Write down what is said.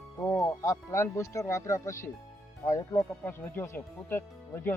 તો આ plant booster વાપર્યા પછી આ એટલો કપાસ વધ્યો છે, ફૂટેક વધ્યો.